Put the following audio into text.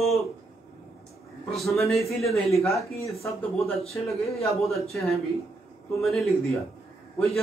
प्रश्न मैंने इसीलिए नहीं लिखा कि शब्द बहुत अच्छे लगे या बहुत अच्छे हैं भी, तो मैंने लिख दिया। कोई।